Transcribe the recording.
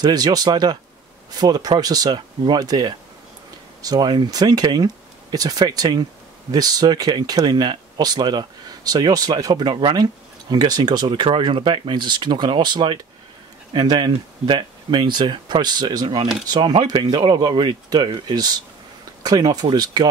So there's the oscillator for the processor right there. So I'm thinking it's affecting this circuit and killing that oscillator. So the oscillator is probably not running. I'm guessing because all the corrosion on the back means it's not going to oscillate, and then that means the processor isn't running. So I'm hoping that all I've got to really do is clean off all this